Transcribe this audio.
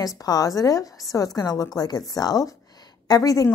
Is positive, so it's going to look like itself. Everything